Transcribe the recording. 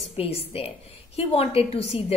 Space there. He wanted to see the